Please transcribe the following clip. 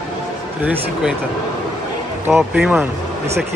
350. Top, hein, mano? Esse aqui.